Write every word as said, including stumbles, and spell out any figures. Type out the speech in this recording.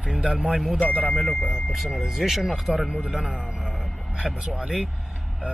ده ال my mode، أقدر اعمل له personalization، اختار ال mode اللي أنا بحب اسوق عليه.